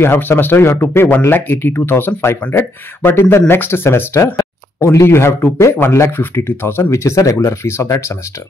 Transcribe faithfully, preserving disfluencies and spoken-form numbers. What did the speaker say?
You have semester, you have to pay one lakh eighty-two thousand five hundred, but in the next semester only you have to pay one lakh fifty-two thousand, which is a regular fees of that semester.